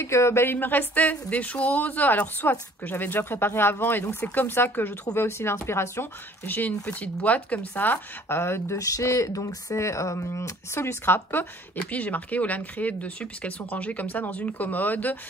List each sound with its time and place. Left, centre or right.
0.0 s speech: left
5.1 s speech: left
6.4 s speech: left
8.7 s speech: left